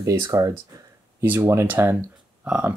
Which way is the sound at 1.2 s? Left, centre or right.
Right.